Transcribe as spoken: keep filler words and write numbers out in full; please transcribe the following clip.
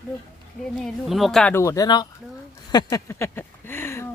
ลูกเดี๋ยวนี้ลูก มันบ่กล้าดูดเด้อเนาะ โดย